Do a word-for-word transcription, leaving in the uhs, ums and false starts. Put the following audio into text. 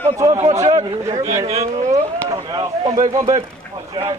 One, one, one, Jack. One big, one big.